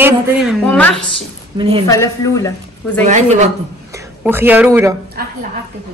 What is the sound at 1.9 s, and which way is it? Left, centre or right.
Speech, centre.